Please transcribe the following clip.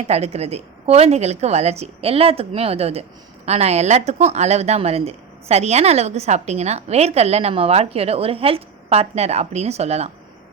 தடுக்கிறது, குழந்தைகளுக்கு வளர்ச்சி, எல்லாத்துக்குமே உதவுது. ஆனால் எல்லாத்துக்கும் அளவு தான் மருந்து. சரியான அளவுக்கு சாப்பிட்டீங்கன்னா வேர்க்கடலை நம்ம வாழ்க்கையோட ஒரு ஹெல்த் பார்ட்னர் அப்படின்னு சொல்லலாம்.